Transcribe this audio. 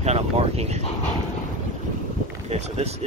Kind of marking. Okay, so this